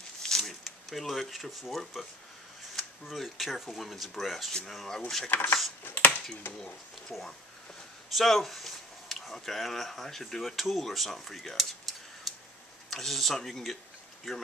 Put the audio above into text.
I mean, pay a little extra for it, but really care for women's breasts, you know. I wish I could just do more for them. So, okay, and I should do a tool or something for you guys. This is something you can get your